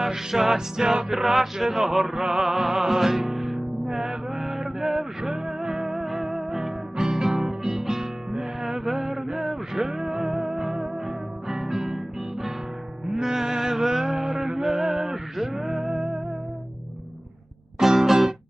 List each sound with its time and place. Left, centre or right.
0.0 s music: centre
1.1 s a sound: centre
1.5 s music: centre
2.2 s music: right
3.9 s mantra: centre
5.2 s music: centre
13.1 s music: centre
17.7 s music: centre